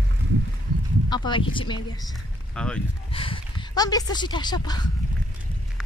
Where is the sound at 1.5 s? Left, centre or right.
Centre.